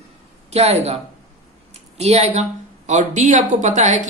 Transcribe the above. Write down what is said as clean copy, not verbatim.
क्या आएगा, ए आएगा। और डी आपको पता है कि।